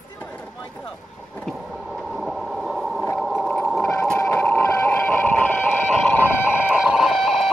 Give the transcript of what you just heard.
Still at the mic up.